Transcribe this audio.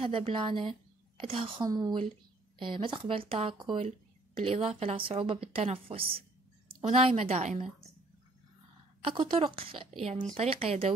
ذبلانة، عندها خمول، ما تقبل تاكل، بالإضافة لصعوبة بالتنفس، ونايمة دائما. أكو طرق، يعني طريقة يدوية.